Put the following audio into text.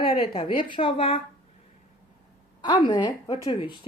Galareta wieprzowa, a my oczywiście.